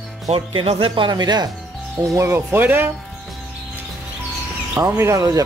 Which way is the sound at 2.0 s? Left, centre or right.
Right.